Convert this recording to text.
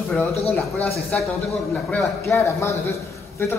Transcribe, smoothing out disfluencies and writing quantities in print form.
Pero no tengo las pruebas exactas, no tengo las pruebas claras, mano. Entonces, estoy